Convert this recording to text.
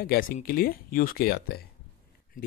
Guessing के लिए use किया जाता है।